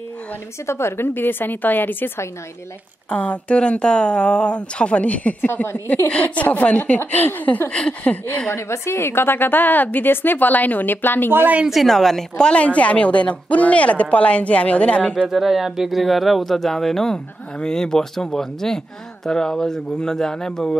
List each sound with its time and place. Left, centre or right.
0.7 s a woman's voice: left
3.1 s a woman's voice: left
7.7 s a woman's voice: left
8.5 s a woman's voice: left
11.6 s a woman's voice: centre
12.4 s a woman's voice: left
15.2 s speech: centre